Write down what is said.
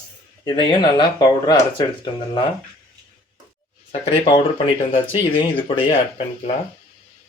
இதையும் நல்லா பவுடராக அரைச்சி எடுத்துகிட்டு வந்துடலாம். சர்க்கரையை பவுடர் பண்ணிட்டு வந்தாச்சு. இதையும் இது கூடயே ஆட் பண்ணிக்கலாம்.